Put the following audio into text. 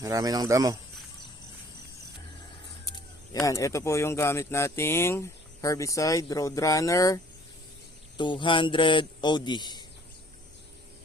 Marami ng damo. Yan, ito po yung gamit nating herbicide Roadrunner 200 OD.